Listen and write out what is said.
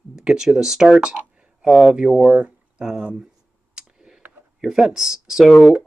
Gets you the start of your fence. So